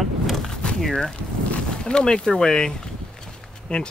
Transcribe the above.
Here, and they'll make their way into